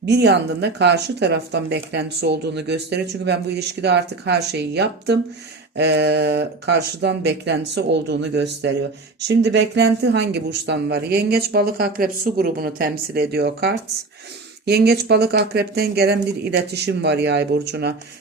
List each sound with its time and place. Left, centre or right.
0.0 s speech: right